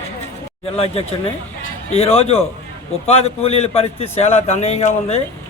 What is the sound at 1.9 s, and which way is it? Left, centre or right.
Speech, left.